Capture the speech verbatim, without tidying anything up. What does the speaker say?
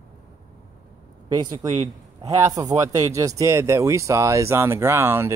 Basically, half of what they just did that we saw is on the ground.